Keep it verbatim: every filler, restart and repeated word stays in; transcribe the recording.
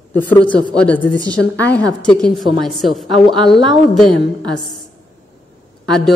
the throats of others the decision I have taken for myself. I will allow them as adults.